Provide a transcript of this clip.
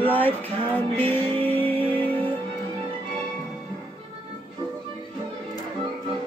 Life can be.